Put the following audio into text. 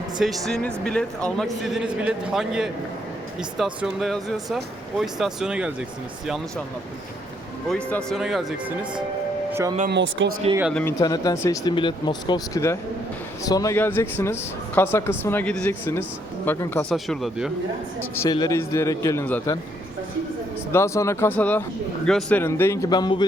Seçtiğiniz bilet, almak istediğiniz bilet hangi istasyonda yazıyorsa o istasyona geleceksiniz. Yanlış anlattım. O istasyona geleceksiniz. Şu an ben Moskovski'ye geldim. İnternetten seçtiğim bilet Moskovski'de. Sonra geleceksiniz. Kasa kısmına gideceksiniz. Bakın kasa şurada diyor. Şeyleri izleyerek gelin zaten. Daha sonra kasada gösterin. Deyin ki ben bu